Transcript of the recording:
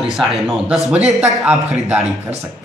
9:30, 10 बजे तक आप खरीदारी कर सकते हैं।